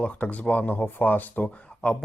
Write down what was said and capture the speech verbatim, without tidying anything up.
Так званого фасту, або.